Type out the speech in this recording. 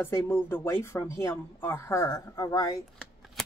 They moved away from him or her, all right?